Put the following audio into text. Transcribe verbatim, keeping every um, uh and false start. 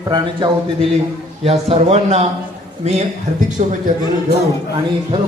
प्राणाची आहुती दिली, या सर्वांना मी हार्दिक शुभेच्छा देऊ घेऊन आणि खरोखर.